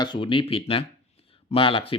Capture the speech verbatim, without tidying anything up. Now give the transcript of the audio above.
สูตรนี้ผิดนะ มาหลักสิบ